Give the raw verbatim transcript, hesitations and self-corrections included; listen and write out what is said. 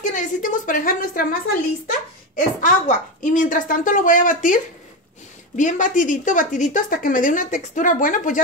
Que necesitemos para dejar nuestra masa lista es agua. Y mientras tanto lo voy a batir bien batidito, batidito hasta que me dé una textura buena. Pues ya.